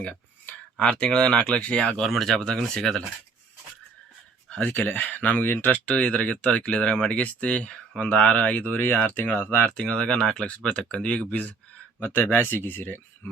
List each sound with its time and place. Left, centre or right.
0.8 s speech: centre
2.0 s speech: centre
4.4 s speech: left
5.9 s speech: centre
8.8 s speech: left
9.8 s speech: centre
11.9 s speech: left